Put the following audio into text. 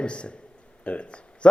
Misin? Evet.